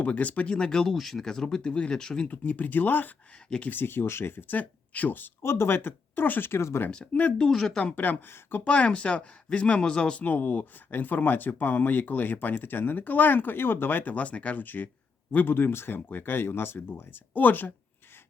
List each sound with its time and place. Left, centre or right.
0.0 s speech: left; by 2.2 s centre
2.2 s speech: left
4.5 s speech: left
5.4 s speech: left
6.5 s speech: left
6.9 s speech: centre
7.9 s speech: left
8.6 s speech: left
10.2 s speech: left
17.3 s speech: left